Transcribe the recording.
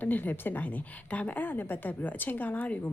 တစ်နှစ်လည်းဖြစ်နိုင်တယ်။ဒါပေမဲ့အဲ့ဒါနဲ့ပတ်သက်ပြီးတော့အချိန်ကာလတွေကို